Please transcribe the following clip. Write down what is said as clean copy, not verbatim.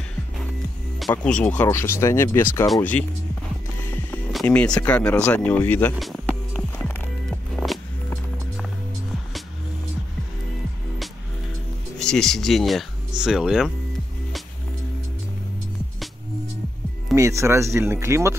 По кузову хорошее состояние, без коррозий. Имеется камера заднего вида. Все сиденья целые. Имеется раздельный климат.